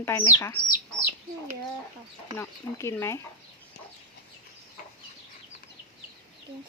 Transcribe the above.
ไปไหมคะ ไม่เยอะค่ะ เนาะมันกินไหม กิน